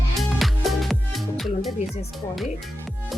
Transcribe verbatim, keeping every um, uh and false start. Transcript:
పుచ్చులు ఉంటే తీసేసుకోవాలి.